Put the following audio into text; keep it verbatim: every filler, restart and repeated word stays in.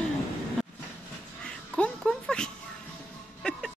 Cum, cum faci?